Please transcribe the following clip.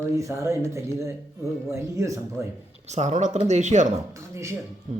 ഈ സാറ് എന്നെ തല്ലിയത് വലിയൊരു സംഭവമായിരുന്നു. സാറിനോട് അത്രയും ദേഷ്യമായിരുന്നോ? അത്ര ദേഷ്യമായിരുന്നു.